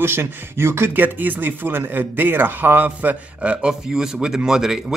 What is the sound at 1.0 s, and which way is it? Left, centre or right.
Speech, right.